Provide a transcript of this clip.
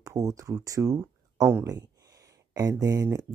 Pull through 2 only, and then